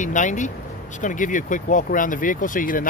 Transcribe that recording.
Just going to give you a quick walk around the vehicle so you get a